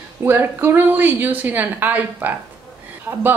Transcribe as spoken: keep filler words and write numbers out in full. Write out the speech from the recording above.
We are currently using an iPad, but